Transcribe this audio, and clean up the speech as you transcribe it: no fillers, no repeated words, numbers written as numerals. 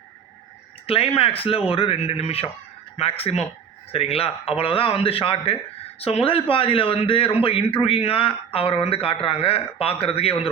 கிளைமேக்ஸில் ஒரு 2 நிமிஷம் மேக்ஸிமம், சரிங்களா? அவ்வளோதான் வந்து ஷார்ட்டு. ஸோ முதல் பாதியில் வந்து ரொம்ப இன்ட்ரூகிங்காக அவரை வந்து காட்டுறாங்க, பார்க்குறதுக்கே வந்து.